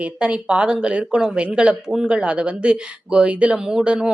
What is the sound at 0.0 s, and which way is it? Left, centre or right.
Speech, centre.